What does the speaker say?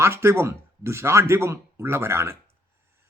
ധാർഷ്ട്യവും ദുശാഠ്യവും ഉള്ളവരാണ്.